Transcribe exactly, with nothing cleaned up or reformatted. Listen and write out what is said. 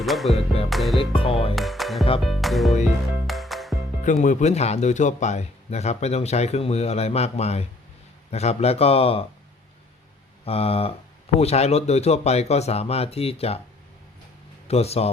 ระเบิดแบบ Direct Coil นะครับ โดย เครื่องมือพื้นฐานโดยทั่วไปนะครับ ไม่ต้องใช้เครื่องมืออะไรมากมาย นะครับ แล้วก็ ผู้ใช้รถโดยทั่วไปก็สามารถที่จะ ตรวจสอบ